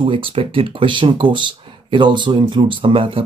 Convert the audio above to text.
Expected Question course. It also includes the math.